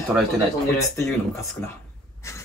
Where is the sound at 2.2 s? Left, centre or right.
Centre.